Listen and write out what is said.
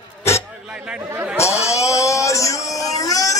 Are you ready?